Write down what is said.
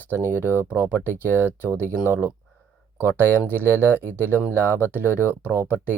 തന്നെ ഈ ഒരു പ്രോപ്പർട്ടിക്ക് ചോദിക്കുന്നുള്ളൂ. കോട്ടയം ജില്ലയിൽ ഇതിലും ലാഭത്തിലൊരു പ്രോപ്പർട്ടി.